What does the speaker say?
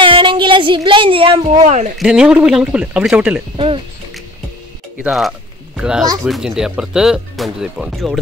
ആണെങ്കിൽ സിപ്ലൈൻ ചെയ്യാൻ പോവാണ്. നീ അങ്ങോട്ട് പോയില്ല, അങ്ങോട്ട് പോയില്ല, അവിടെ ചവിട്ടല്ലേ. ഇതാ ഗ്ലാസ് ബ്രിഡ്ജിന്റെ അപ്പുറത്ത് മഞ്ജു പോണം. അവിടെ.